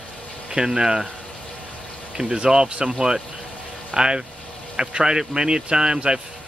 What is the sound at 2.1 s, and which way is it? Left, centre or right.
Speech, right.